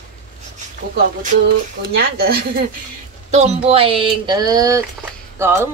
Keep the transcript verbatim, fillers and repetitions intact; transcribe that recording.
Cô có cô tu cô nhá cái tôm bùi cái có.